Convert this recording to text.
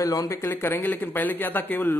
Loan पे click करेंगे, लेकिन पहले क्या था, केवल।